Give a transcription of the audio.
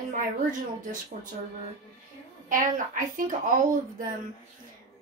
In my original Discord server, and I think all of them.